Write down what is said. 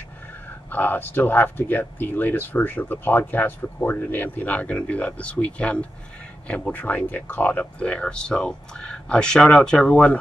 Still have to get the latest version of the podcast recorded, and Anthea and I are going to do that this weekend, and we'll try and get caught up there. So shout out to everyone.